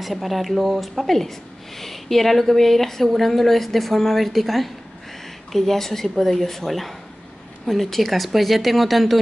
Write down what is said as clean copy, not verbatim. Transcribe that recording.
Separar los papeles. Y ahora lo que voy a ir asegurándolo es de forma vertical, que ya eso sí puedo yo sola. Bueno, chicas, pues ya tengo tanto.